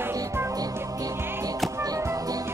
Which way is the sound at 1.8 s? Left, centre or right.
Right.